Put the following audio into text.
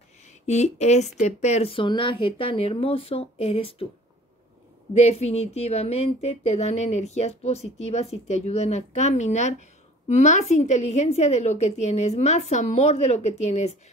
Y este personaje tan hermoso eres tú. Definitivamente te dan energías positivas y te ayudan a caminar más inteligencia de lo que tienes, más amor de lo que tienes.